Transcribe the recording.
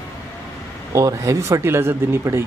और heavy fertiliser देनी पड़ेगी।